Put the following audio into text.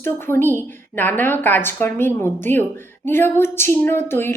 খনি নানা কাজকর্মের মধ্যেও নিরবচ্ছিন্ন তৈল।